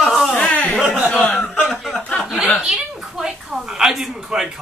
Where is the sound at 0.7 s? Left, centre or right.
Centre.